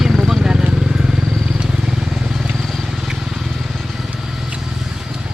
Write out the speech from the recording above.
Yung bubang ganan.